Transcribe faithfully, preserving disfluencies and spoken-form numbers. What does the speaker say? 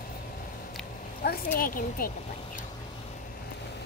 Let's see, I can take a bite.